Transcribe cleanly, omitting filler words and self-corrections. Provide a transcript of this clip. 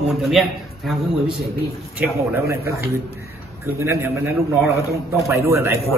มูลตอนเนี้ยทางเครื่องมือพิเศษพี่เช็คหมดแล้วเนี่ยก็คือ วันนั้นเนี่ยวันนั้นลูกน้องเราก็ต้องไปด้วยหลายคน